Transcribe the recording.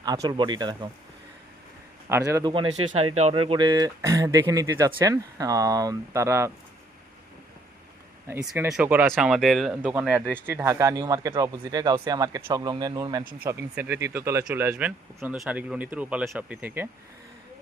আঁচল বডিটা দেখো। আর যারা দোকানে এসে শাড়িটা অর্ডার করে দেখে নিতে চাচ্ছেন, তারা স্ক্রিনে শো করা আছে আমাদের দোকানের অ্যাড্রেসটি। ঢাকা নিউ মার্কেটের অপোজিটে গাউসিয়া মার্কেট সংলগ্ন নূর ম্যানশন শপিং সেন্টারে তৃতীয়তলায় চলে আসবেন। খুব সুন্দর শাড়িগুলো নিতে রূপালয় শপটি থেকে।